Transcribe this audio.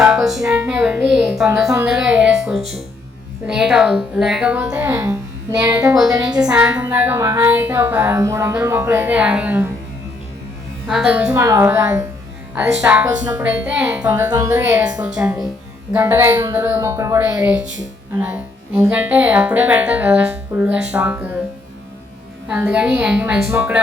Stock వచ్చిన వెంటనే వెళ్ళి తొందర తొందరగా ఏరేసుకోవచ్చు, లేట్ అవ్వదు. లేకపోతే నేనైతే పొద్దున్న నుంచి సాయంత్రం దాకా మహా అయితే ఒక 300 మొక్కలు అయితే ఏరగలను, అంతకుమించి మన వల్ల కాదు. అదే స్టాక్ వచ్చినప్పుడు అయితే తొందర తొందరగా ఏరేసుకోవచ్చు అండి. గంటకు 500 మొక్కలు కూడా ఏరేయచ్చు అలాగే. ఎందుకంటే అప్పుడే పెడతారు కదా ఫుల్గా స్టాక్, అందుకని అన్నీ మంచి మొక్కలే.